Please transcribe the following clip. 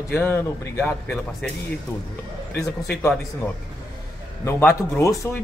De ano, obrigado pela parceria e tudo. Empresa conceituada em Sinop. No Mato Grosso e